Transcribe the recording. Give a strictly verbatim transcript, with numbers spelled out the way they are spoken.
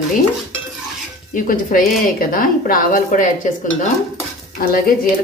ఇవి కొంచెం ఫ్రై అయ్యాయి కదా, ఇప్పుడు ఆవాలు కూడా యాడ్ చేసుకుందాం. అలాగే జీలకర్ర.